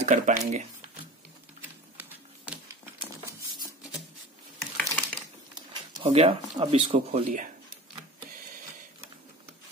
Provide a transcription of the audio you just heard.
कर पाएंगे। हो गया, अब इसको खोलिए।